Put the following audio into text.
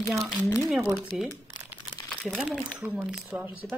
Bien numéroté. C'est vraiment flou mon histoire, je sais pas.